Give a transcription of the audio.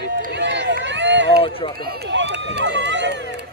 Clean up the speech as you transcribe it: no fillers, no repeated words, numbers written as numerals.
Oh, truck him.